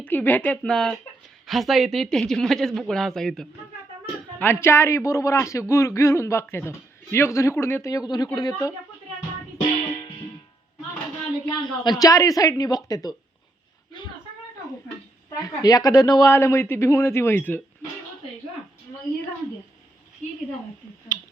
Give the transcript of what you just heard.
इतकी भेटत ना, हसा येते त्यांची मजाच बघून हसा येतं. आणि चारही बरोबर असे गिरून बघतात, एक जण इकडून येतं, एक जण इकडून येतं. आणि चारही साईडनी बघतात. एखादं नवं आलं माहिती भिवूनच व्हायचं. मग हे राहू द्या, ही बी धरा.